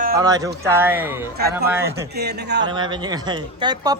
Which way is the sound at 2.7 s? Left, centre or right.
Centre.